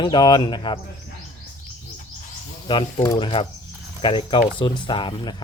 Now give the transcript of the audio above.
ดอนนะครับ ดอนปูนะครับกาได้903นะครับ